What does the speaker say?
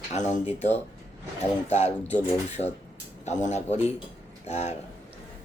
আনন্দিত এবং তার উজ্জ্বল ভবিষ্যৎ কামনা করি। তার।